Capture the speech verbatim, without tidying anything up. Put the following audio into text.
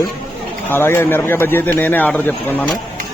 అలాగే మిరపకాయ బజ్జీ అయితే నేనే ఆర్డర్ చెప్పుకున్నాను.